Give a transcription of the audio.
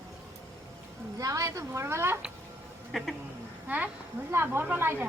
জামাই এত ভোরবেলা, হ্যাঁ বুঝলা, ভোরবেলা।